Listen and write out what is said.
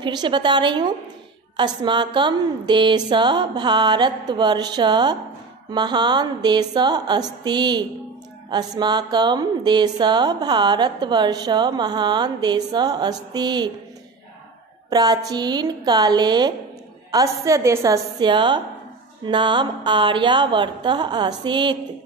फिर से बता रही हूँ। अस्माकं देशः भारतवर्ष महान देशः अस्ति। अस्माकं देशः भारतवर्ष महान देशः अस्ति। प्राचीन काले अस्य देशस्य नाम आर्यावर्तः आसीत्।